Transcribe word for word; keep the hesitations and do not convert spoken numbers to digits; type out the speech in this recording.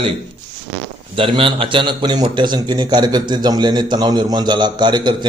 दरम्यान अचानकपणे मोठ्या संख्येने कार्यकर्ते जमल्याने तणाव निर्माण झाला. कार्यकर्ते.